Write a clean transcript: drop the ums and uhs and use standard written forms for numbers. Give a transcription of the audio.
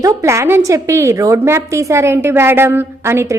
ఏదో ప్లాన్ అని చెప్పి రోడ్ మ్యాప్ తీశారేంటి మేడం అని.